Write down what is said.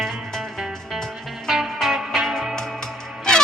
(no speech)